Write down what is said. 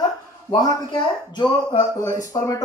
वहां पे क्या है, जो।